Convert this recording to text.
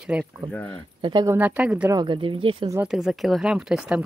Рибку. Да. Dlatego вона так дорога, 90 злотих за кілограм, хтось там.